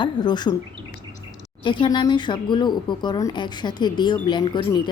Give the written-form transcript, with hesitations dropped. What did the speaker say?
রসুন। এখানে আমি সবগুলো উপকরণ একসাথে দিয়েও ব্লেন্ড করে নিতে।